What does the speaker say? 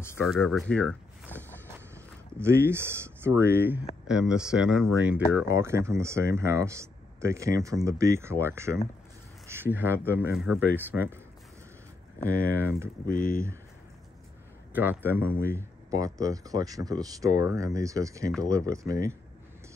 Start over here. These three and the Santa and reindeer all came from the same house. They came from the bee collection. She had them in her basement, and we got them when we bought the collection for the store, and these guys came to live with me.